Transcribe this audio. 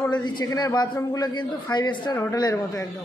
বলে দিচ্ছি, এখানের বাথরুমগুলো কিন্তু 5 স্টার হোটেলের মতো একদম।